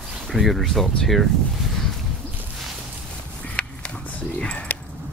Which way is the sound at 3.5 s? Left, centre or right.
Left.